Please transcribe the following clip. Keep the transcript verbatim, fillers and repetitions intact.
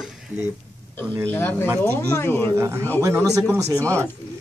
Le, con el martinillo, el, ajá, bueno, no sé cómo se llamaba. Sí.